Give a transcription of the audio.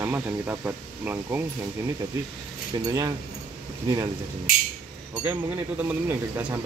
Sama dan kita buat melengkung yang sini, jadi pintunya begini nanti jadinya. Oke, mungkin itu teman-teman yang kita sampaikan.